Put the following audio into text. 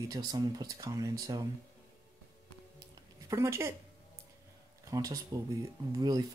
Till someone puts a comment in, so that's pretty much it. Contest will be really